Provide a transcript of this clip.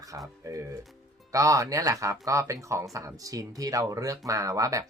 ครับ เออ ก็เนี่ยแหละครับ ก็เป็นของ 3 ชิ้นที่เราเลือกมาว่าแบบ